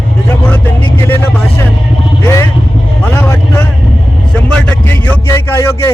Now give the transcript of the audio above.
त्याच्यामुळं त्यांनी केलेलं भाषण हे मला वाटतं 100% योग्य आहे का अयोग्य.